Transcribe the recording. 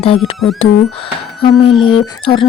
ಆಗಿರ್ಬೋದು, ಆಮೇಲೆ ಅವ್ರನ್ನ.